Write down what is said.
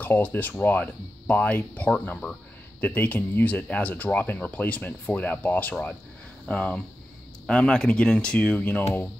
Calls this rod by part number, that they can use it as a drop-in replacement for that Boss rod. I'm not going to get into, you know,